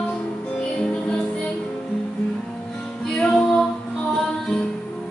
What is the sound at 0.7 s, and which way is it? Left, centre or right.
Music, centre.